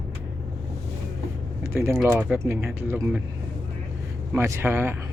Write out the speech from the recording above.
จึงต้องรอแป๊บหนึ่งฮะลมมัน มาช้า